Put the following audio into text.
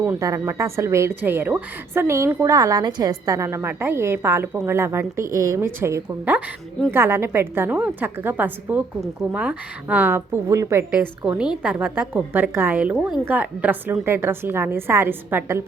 ఉంటారనమాట, అసలు వేడి చేయరు. సో నేను కూడా అలానే చేస్తానన్నమాట. ఏ పాలు పొంగల్ అవంటి ఏమీ చేయకుండా ఇంకా అలానే పెడతాను. చక్కగా పసుపు కుంకుమ పువ్వులు పెట్టేసుకొని తర్వాత కొబ్బరికాయలు, ఇంకా డ్రెస్సులు ఉంటే డ్రెస్సులు కానీ శారీస్ బట్టలు.